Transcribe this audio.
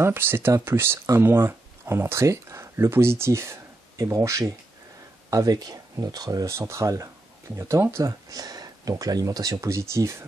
C'est un plus, un moins en entrée. Le positif est branché avec notre centrale clignotante, donc l'alimentation positive.